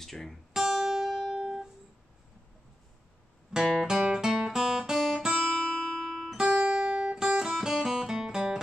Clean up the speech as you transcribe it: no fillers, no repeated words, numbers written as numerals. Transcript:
String.